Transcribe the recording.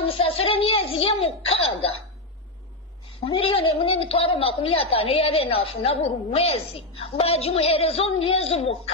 Bamusasura emyezi ye 6, 1,050,000 eyabe naafuna buri mwezi bagimuheereza omu myezi 6.